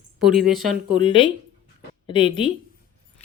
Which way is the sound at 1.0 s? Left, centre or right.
Centre.